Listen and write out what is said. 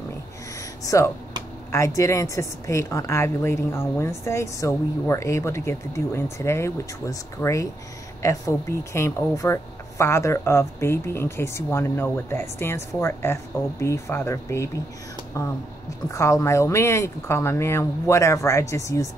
Me. So I did anticipate on ovulating on Wednesday, so we were able to get the due in today, which was great. FOB came over, father of baby, in case you want to know what that stands for. FOB, father of baby. You can call my old man, you can call my man, whatever. I just use